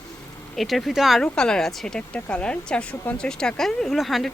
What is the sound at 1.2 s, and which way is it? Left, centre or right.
A woman's voice, centre.